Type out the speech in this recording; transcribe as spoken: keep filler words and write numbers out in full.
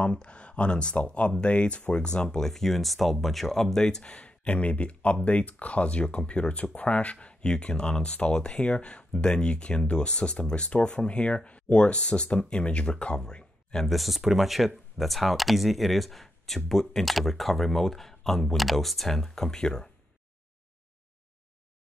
Uninstall updates. For example, if you install a bunch of updates and maybe update cause your computer to crash, you can uninstall it here. Then you can do a system restore from here or system image recovery. And this is pretty much it. That's how easy it is to boot into recovery mode on Windows ten computer.